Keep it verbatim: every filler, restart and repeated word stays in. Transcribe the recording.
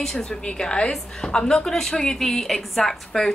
With you guys. I'm not going to show you the exact photo.